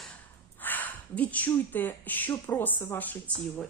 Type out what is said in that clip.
Відчуйте, що просить ваше тіло.